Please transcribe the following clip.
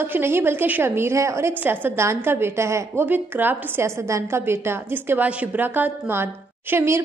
नहीं बल्कि शमीर है और एक सियासतदान का बेटा है, वो भी क्राफ्ट सियासतदान का बेटा। जिसके बाद शिबरा का एतमाद शमीर।